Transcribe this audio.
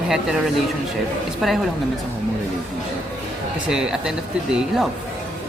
Hetero relationship is pareho lang naman sa homo relationship. Kasi at the end of the day, love.